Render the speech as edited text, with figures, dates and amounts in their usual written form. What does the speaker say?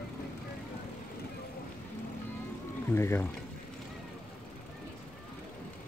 Legal.